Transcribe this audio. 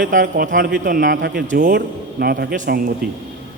তার কথার ভিতর না থাকে জোর, না থাকে সঙ্গতি।